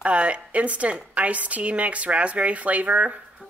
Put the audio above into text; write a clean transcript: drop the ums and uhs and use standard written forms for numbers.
Instant iced tea mix, raspberry flavor.